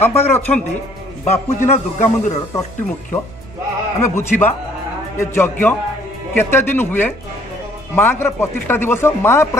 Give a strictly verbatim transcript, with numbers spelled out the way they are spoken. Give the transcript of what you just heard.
ଆମ ପାଖରେ ଅଛନ୍ତି ବାପୁଜୀନା ଦୁର୍ଗା ମନ୍ଦିରର ଟ୍ରଷ୍ଟି ମୁଖ୍ୟ। ଆମେ ବୁଝିବା ଏ ଯଜ୍ଞ କେତେ ଦିନ ହୁଏ, ମାଙ୍କର ପ୍ରତିଷ୍ଠା ଦିବସ, ମା।